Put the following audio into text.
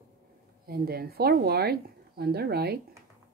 And then forward on the right.